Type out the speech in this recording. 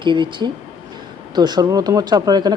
দেখিয়ে দিচ্ছি। তো সর্বপ্রথম হচ্ছে আপনারা এখানে।